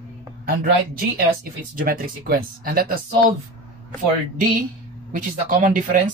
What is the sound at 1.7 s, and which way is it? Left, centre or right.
Speech, right.